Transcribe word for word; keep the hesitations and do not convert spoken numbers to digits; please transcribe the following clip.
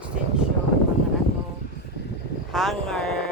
Extension, mga ano, hanger.